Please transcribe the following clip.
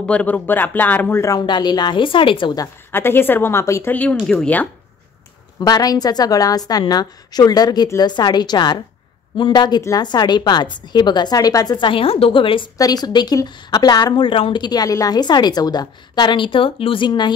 बरोबर आपला armhole round आलेला आहे 14.5. आता हे सर्व माप इथं लिहून घेऊया. 12 इंचाचा गळा असताना शोल्डर घेतलं 4.5, मुंडा घेतला 5.5. हे बघा 5.5च आहे हां दोघं वेळेस, तरी देखील आपला आर्महोल राऊंड किती आलेला आहे 14.5, कारण इथं लुझिंग नाही.